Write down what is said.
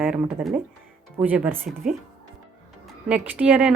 ರಾಯರ ಮಠದಲ್ಲಿ ಪೂಜೆ ಬರೆಸಿದ್ವಿ. ನೆಕ್ಸ್ಟ್ ಇಯರೇ.